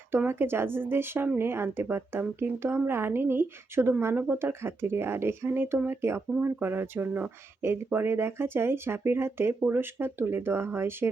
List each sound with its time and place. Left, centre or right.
0.3 s speech: right